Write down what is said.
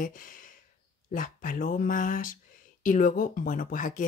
Las palomas. Y luego, bueno, pues aquí